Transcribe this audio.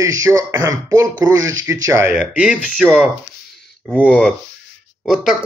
Еще пол кружечки чая. И все. Вот. Вот такой.